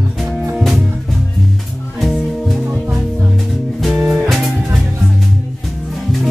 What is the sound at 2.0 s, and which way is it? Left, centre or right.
Music, centre.